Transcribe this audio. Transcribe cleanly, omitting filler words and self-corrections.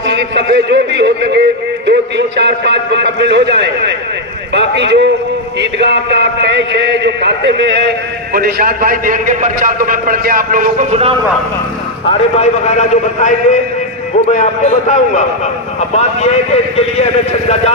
सफ़े जो भी हो सके 2, 3, 4, 5 मुकम्मल हो जाए। बाकी जो ईदगाह का कैश है जो खाते में है वो निशाद भाई देंगे पर्चा, तो मैं पढ़ के आप लोगों को सुनाऊंगा। आरे भाई वगैरह जो बताएंगे वो मैं आपको बताऊंगा। अब बात यह है कि इसके लिए हमें चंदा।